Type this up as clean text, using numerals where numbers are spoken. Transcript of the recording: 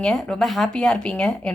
ரொம்ப ஹாப்பியாக இருப்பீங்க.